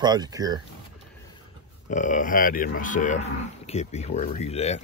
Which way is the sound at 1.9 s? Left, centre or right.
Left.